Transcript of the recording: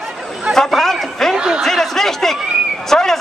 Verbrannt. Finden Sie das richtig? Soll das